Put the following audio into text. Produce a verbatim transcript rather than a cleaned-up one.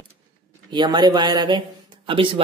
ये हमारे वायर आ गए। अब इस।